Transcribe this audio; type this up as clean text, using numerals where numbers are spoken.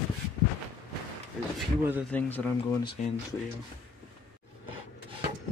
There's a few other things that I'm going to say in this video.